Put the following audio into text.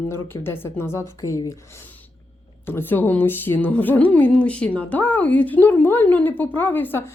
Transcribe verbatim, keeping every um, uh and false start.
Років десять назад в Києві. Цього мужчину вже, ну, він мужчина, да, і нормально, не поправився.